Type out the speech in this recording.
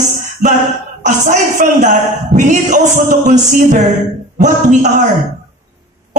But aside from that, we need also to consider what we are.